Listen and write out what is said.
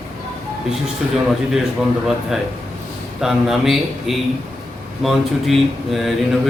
বিশিষ্টজন অজিতেশ বন্দ্যোপাধ্যায়, তার নামে এই মঞ্চটি রিনোভেট।